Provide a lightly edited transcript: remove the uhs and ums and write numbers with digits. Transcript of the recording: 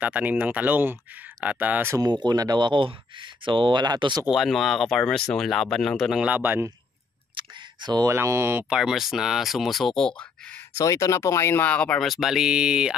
pagtatanim ng talong at sumuko na daw ako. So wala to sukuan mga ka-farmers, no? Laban lang to ng laban. So walang farmers na sumusuko. So ito na po ngayon mga ka-farmers, bali.